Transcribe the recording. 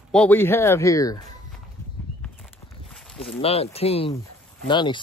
What we have here is a 1996.